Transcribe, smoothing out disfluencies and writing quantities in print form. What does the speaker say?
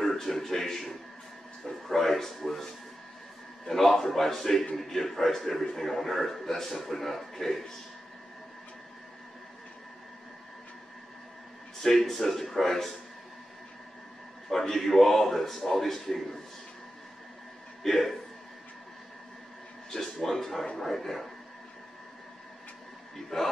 Third temptation of Christ was an offer by Satan to give Christ everything on earth, but that's simply not the case. Satan says to Christ, I'll give you all this, all these kingdoms, if just one time right now you bow